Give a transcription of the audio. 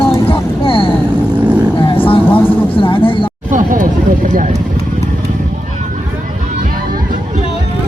ครับแม่ สร้างความสนุกสนานให้เราโอ้โหสนุกกันใหญ่